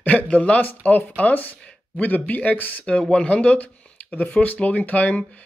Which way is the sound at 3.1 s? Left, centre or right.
Left.